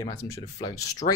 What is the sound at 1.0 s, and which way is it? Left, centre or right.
Speech, left.